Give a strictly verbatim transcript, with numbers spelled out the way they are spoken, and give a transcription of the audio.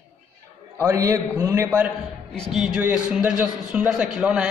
और ये घूमने पर इसकी जो ये सुंदर जो सुंदर सा खिलौना है।